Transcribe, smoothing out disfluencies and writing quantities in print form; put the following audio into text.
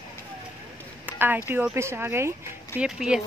RTO office आ गई। ये PS।